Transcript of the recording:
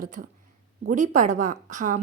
गुढीपाडवा हा.